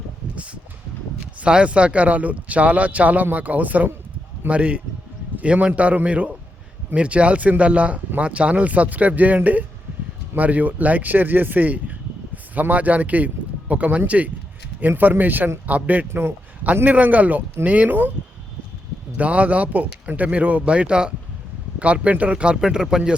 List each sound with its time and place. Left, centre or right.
0.3 s a sound: right
1.4 s a man's voice: right
19.1 s speech: right
22.6 s speech: centre